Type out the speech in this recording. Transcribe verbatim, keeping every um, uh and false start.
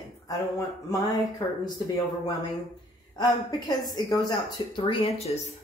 I don't want my curtains to be overwhelming, um, because it goes out to three inches.